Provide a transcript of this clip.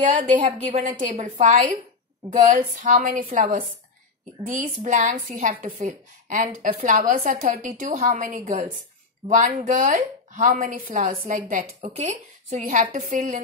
Here they have given a table 5 girls, how many flowers? These blanks you have to fill. And flowers are 32, how many girls? One girl, how many flowers? Like that. Okay. So you have to fill in.